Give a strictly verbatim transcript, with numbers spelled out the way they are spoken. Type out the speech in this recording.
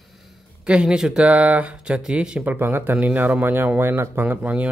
Oke, ini sudah jadi, simpel banget dan ini aromanya enak banget, wangi.